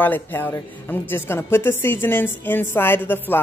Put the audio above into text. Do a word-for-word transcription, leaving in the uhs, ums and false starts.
Garlic powder. I'm just gonna put the seasonings inside of the flour.